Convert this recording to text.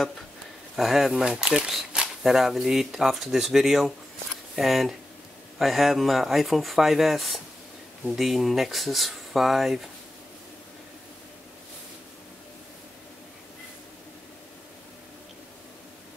I have my chips that I will eat after this video, and I have my iPhone 5S, the Nexus 5.